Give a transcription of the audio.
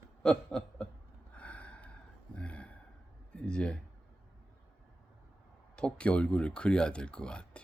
네, 이제 토끼 얼굴을 그려야 될 것 같아요.